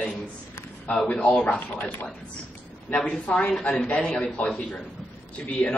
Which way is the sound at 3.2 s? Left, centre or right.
Centre.